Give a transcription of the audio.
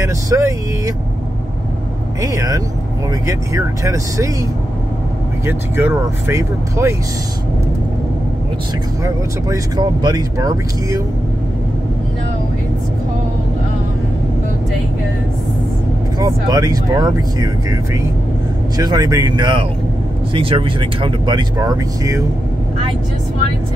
Tennessee. And when we get here to Tennessee, we get to go to our favorite place. What's the place called? Buddy's Barbecue? No, it's called Bodegas. It's called Buddy's Barbecue, Goofy. She doesn't want anybody to know. She thinks everybody's going to come to Buddy's Barbecue. I just wanted to